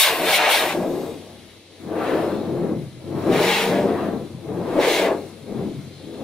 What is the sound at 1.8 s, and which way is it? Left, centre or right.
Whoosh, centre.